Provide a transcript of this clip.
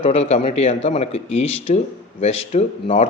Total community అంతా మనకు east, west, north.